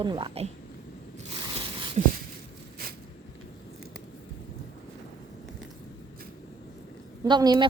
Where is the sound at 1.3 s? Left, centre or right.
Right.